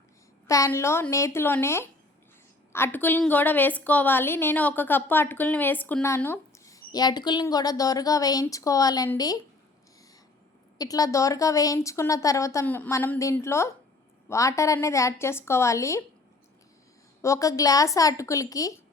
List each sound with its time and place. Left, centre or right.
0.4 s a woman's voice: centre
10.8 s a woman's voice: centre
17.2 s a woman's voice: centre